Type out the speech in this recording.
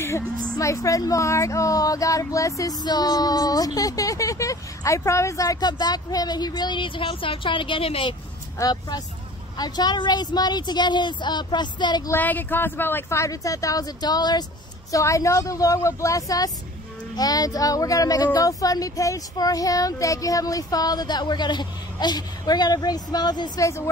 My friend Mark, oh, God bless his soul. I promised I'd come back for him, and he really needs help, so I'm trying to get him a I'm trying to raise money to get his prosthetic leg. It costs about like $5,000 to $10,000. So I know the Lord will bless us, and we're gonna make a GoFundMe page for him. Thank you, Heavenly Father, that we're gonna bring smiles to his face.